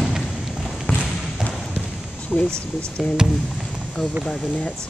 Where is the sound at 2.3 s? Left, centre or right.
Left.